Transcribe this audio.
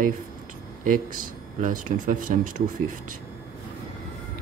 5x plus 25 times 250.